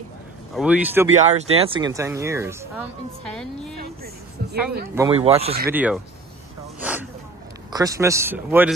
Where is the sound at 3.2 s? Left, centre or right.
Centre.